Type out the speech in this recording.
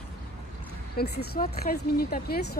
Donc c'est soit 13 minutes à pied, soit